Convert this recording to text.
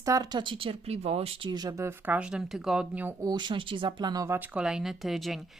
Starcza ci cierpliwości, żeby w każdym tygodniu usiąść i zaplanować kolejny tydzień.